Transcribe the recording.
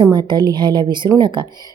मत लिहायला विसरू नका.